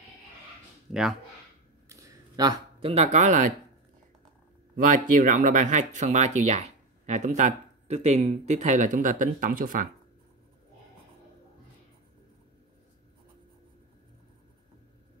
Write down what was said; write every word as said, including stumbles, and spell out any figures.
Được không? Rồi, chúng ta có là và chiều rộng là bằng hai phần ba chiều dài. À, chúng ta trước tiên tiếp theo là chúng ta tính tổng số phần.